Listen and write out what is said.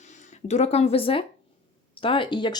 Дуракам везе, та, і якщо